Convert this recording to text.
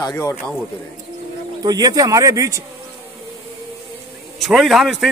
आगे और काम होते रहेंगे। तो ये थे हमारे बीच छोई धाम स्थित।